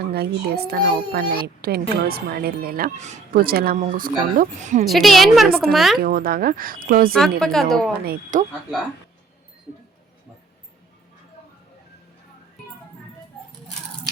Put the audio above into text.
ಹಂಗಾಗಿ ದೇವಸ್ಥಾನ ಓಪನ್ ಇತ್ತು, ಏನು ಕ್ಲೋಸ್ ಮಾಡಿರಲಿಲ್ಲ. ಪೂಜೆ ಎಲ್ಲ ಮುಗಿಸ್ಕೊಂಡು ಸ್ವೀಟಿ, ಏನ್ ಮಾಡ್ಬೇಕಮ್ಮ? ದೇವಸ್ಥಾನಕ್ಕೆ ಹೋದಾಗ ಕ್ಲೋಸ್ ಏನಿರಲಿಲ್ಲ, ಓಪನ್ ಇತ್ತು. ಹಾಕ್ಲಾ?